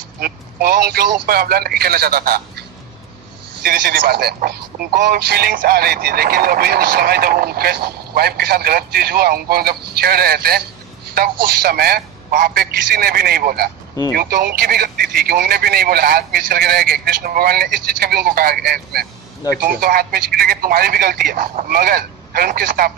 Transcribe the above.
वो उनके ऊपर हमला नहीं करना चाहता था, सीधी सीधी बात है। उनको फीलिंग्स आ रही थी, लेकिन अभी उस समय जब उनके वाइफ के साथ गलत चीज हुआ, उनको जब छेड़ रहे थे, तब उस समय वहां पे किसी ने भी नहीं बोला। यूं तो उनकी भी गलती थी कि उनने भी नहीं बोला, हाथ मीच करके रह गए। कृष्ण भगवान ने इस चीज का भी उनको कहा गया है इसमें कि तुम तो हाथ मीच के रह गए, तुम्हारी भी गलती है, मगर धर्म की स्थापना।